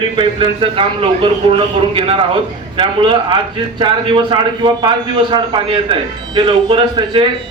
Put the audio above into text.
पाईपलाईनचं काम लवकर पूर्ण करून घेणार आहोत. त्यामुळं आज जे 4 दिवस आड किंवा 5 दिवस आड पाणी येत आहे, ते लवकरच त्याचे.